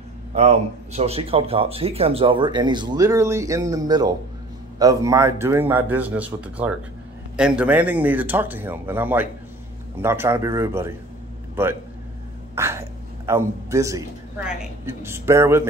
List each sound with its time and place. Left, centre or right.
0.3 s a man's voice: right; by 11.0 s centre
12.5 s a man's voice: centre